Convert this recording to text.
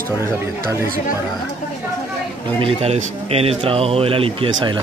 Gestores ambientales y para los militares en el trabajo de la limpieza de la